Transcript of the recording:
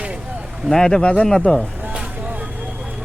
না, এটা বাজার না তো।